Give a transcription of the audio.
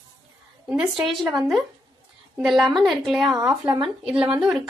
இந்த ஸ்டேஜில் வந்து இந்த லெமன் இருக்கு இல்லையா, ஆஃப் லெமன், இதில் வந்து ஒரு